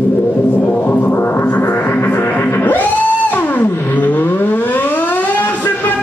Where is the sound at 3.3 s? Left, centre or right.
Left.